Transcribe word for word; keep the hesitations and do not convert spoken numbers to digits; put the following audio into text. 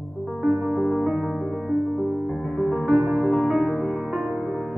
(no speech)